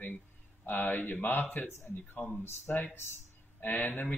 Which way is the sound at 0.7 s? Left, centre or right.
Left.